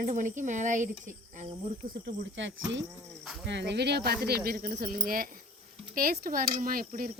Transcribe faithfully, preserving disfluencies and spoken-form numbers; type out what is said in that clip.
ரெண்டு மணிக்கு மேலே ஆயிடுச்சு. நாங்கள் முறுக்கு சுட்டு முடிச்சாச்சு. அந்த வீடியோ பார்த்துட்டு எப்படி இருக்குன்னு சொல்லுங்கள். டேஸ்ட் பாருங்கம்மா, எப்படி இருக்கு.